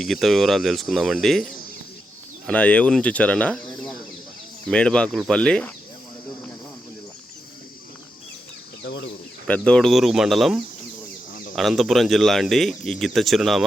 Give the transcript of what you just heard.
ఈ గిత్త వివరాలు తెలుసుకుందామండి. అన్నా, ఏ ఊరు నుంచి వచ్చారన్నా? మేడిబాకులపల్లి, పెద్దవడుగూరు మండలం, అనంతపురం జిల్లా అండి. ఈ గిత్త చిరునామా.